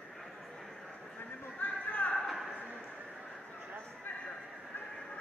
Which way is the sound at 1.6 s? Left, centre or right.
Left.